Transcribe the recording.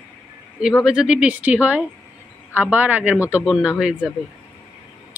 এভাবে যদি বৃষ্টি হয় আবার আগের মতো বন্যা হয়ে যাবে।